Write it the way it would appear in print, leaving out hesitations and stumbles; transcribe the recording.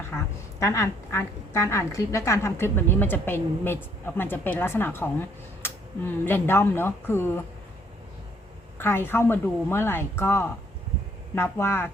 คะการอ่านคลิปและการทำคลิปแบบนี้มันจะเป็นลักษณะของ random เนอะคือ ใครเข้ามาดูเมื่อไหร่ก็ นับว่า